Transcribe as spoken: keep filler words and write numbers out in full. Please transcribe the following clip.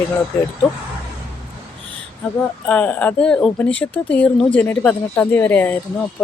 കാര്യങ്ങളൊക്കെ എടുത്തു. അപ്പോൾ അത് ഉപനിഷത്ത് തീർന്നു, ജനുവരി പതിനെട്ടാം തീയതി വരെ ആയിരുന്നു. അപ്പോൾ.